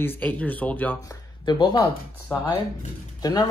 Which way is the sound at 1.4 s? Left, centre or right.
Left.